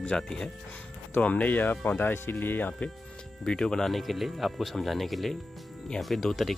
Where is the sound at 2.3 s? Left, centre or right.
Left.